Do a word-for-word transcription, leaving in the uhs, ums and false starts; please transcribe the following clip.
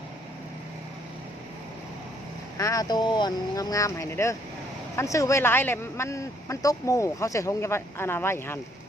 หาเอาตัวงามๆให้หน่อยเด้อ คันซื้อไว้หลายเลยมันมันตกหมู่เขาใส่ถุงยาไว้อันน่ะไว้หั่น.